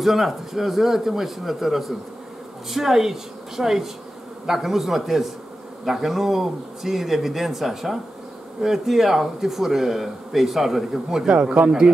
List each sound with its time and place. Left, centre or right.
0.0 s speech: centre
11.3 s speech: right